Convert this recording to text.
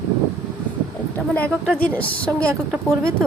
একটা মানে এক একটা জিনিস সঙ্গে এক একটা পরবে তো।